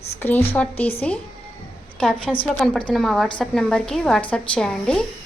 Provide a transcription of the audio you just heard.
Screen shot తీసి క్యాప్షన్స్లో కనపడుతున్న మా వాట్సాప్ నెంబర్కి వాట్సాప్ చేయండి.